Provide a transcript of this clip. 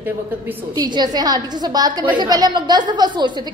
वक्त भी सोचते टीचर से, हाँ, टीचर से बात करने से पहले हम लोग 10 दफा सोचते थे।